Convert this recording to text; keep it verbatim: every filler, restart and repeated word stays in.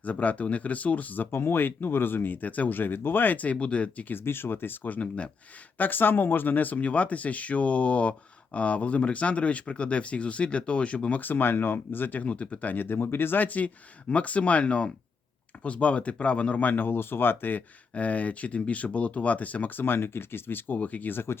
Забрати у них ресурс, запомоїть. Ну, ви розумієте, це вже відбувається і буде тільки збільшуватись з кожним днем. Так само можна не сумніватися, що а, Володимир Олександрович прикладе всіх зусиль для того, щоб максимально затягнути питання демобілізації, максимально позбавити права нормально голосувати е, чи тим більше балотуватися максимальну кількість військових, які захотіли.